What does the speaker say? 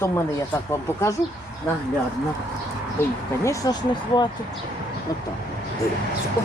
У мене, я так вам покажу наглядно. Бо їх, звісно ж, не хватить. Отак. Дивіться.